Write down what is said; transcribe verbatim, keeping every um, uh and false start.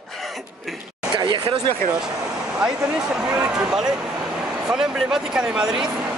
Callejeros viajeros. Ahí tenéis el Burger King, ¿vale? Zona emblemática de Madrid.